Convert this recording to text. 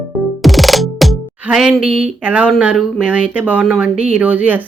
Hi అండి, ఎలా ఉన్నారు? మేమైతే బాగున్నామండి. ఈరోజు.